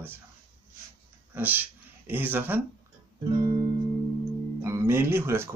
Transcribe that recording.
ነው። እሺ፣ ይህ ዘፈን mainly ሁለት